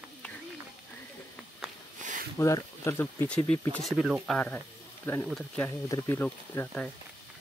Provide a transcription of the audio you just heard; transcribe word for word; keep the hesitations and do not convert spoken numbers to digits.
उधर उधर तो पीछे भी पीछे से भी लोग आ रहा है, पता नहीं उधर क्या है, उधर भी लोग जाता है।